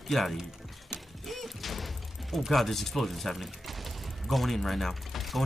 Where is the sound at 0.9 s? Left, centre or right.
Centre.